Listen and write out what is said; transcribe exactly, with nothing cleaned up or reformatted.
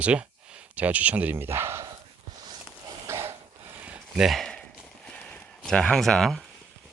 것을 제가 추천드립니다. 네. 자, 항상.